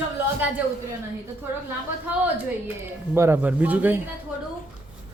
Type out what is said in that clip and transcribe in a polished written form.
Vlog આજે ઉતર્યો નહીં તો થોડોક લાંબો થવો જોઈએ. બરાબર, બીજું કંઈ? પબ્લિકને થોડુંક.